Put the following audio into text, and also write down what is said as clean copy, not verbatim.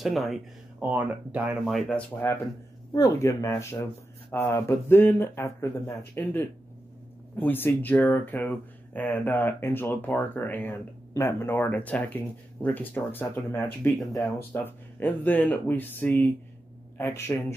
Tonight on Dynamite. That's what happened. Really good match, though. But then, after the match ended, we see Jericho and Angelo Parker and Matt Menard attacking Ricky Starks after the match, beating him down and stuff. And then we see Action.